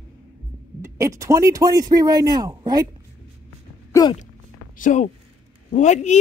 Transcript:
It's 2023 right now, right? Good. So, what year?